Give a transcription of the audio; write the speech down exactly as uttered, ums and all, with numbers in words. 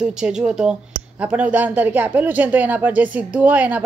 છે. જુઓ તો, આપણને ઉદાહરણ તરીકે આપેલું છે, તો એના પર જે સીધું હોય એના.